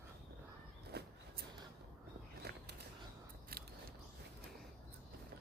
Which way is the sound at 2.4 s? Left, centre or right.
Right.